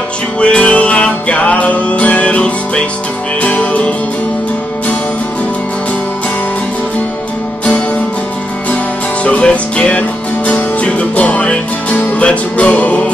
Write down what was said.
You will, I've got a little space to fill. So let's get to the point, let's roll.